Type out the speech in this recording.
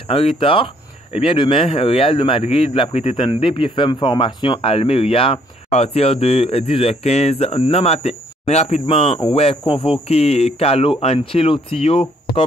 En retard, eh bien demain, Real de Madrid la prêté des pieds ferme formation Almeria à partir de 10h15 dans matin. Rapidement, ouais, convoqué Carlo Ancelotti.